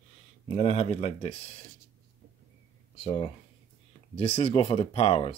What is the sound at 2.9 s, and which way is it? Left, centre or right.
Speech, left.